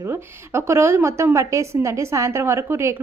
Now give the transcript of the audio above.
ఒకరోజు మొత్తం పట్టేసిందండి. సాయంత్రం వరకు రేకులు.